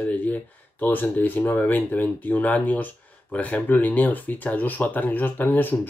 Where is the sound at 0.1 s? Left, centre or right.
Left.